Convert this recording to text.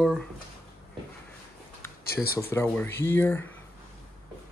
Chest of drawer here.